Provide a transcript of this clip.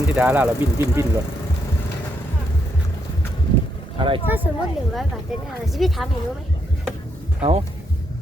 ธิดาลาวเราบินบินบินเลย อะไร ถ้าสมมติ100 บาทจะได้อะไรพี่ถามให้รู้ไหม เอา